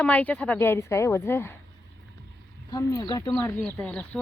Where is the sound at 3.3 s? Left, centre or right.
Centre.